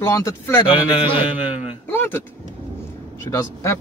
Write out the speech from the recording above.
Plant it flat down on the No. Plant it. She does.